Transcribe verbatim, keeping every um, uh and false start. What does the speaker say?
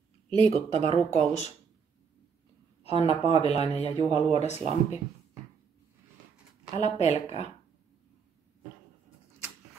Liikuttava rukous. Hanna Paavilainen ja Juha Luodeslampi. Älä pelkää.